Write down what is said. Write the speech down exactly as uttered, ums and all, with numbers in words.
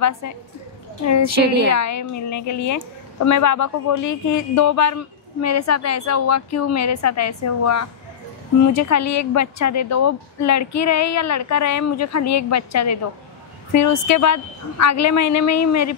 से अ, शिरडी आए मिलने के लिए। तो मैं बाबा को बोली कि दो बार मेरे साथ ऐसा हुआ, क्यों मेरे साथ ऐसे हुआ? मुझे खाली एक बच्चा दे दो, वो लड़की रहे या लड़का रहे, मुझे खाली एक बच्चा दे दो। फिर उसके बाद अगले महीने में ही मेरी।